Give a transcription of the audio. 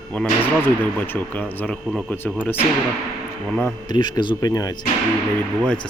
Вона не зразу йде в бачок, а за рахунок оцього ресивера вона трішки зупиняється і не відбувається.